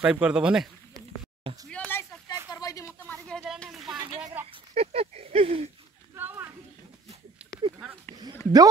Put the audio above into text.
Subscribe କରିଦବ ନେ। Video like subscribe କରବ, ଇଦି ମତେ ମାରିକି ହେଇଦେଲା ନେ।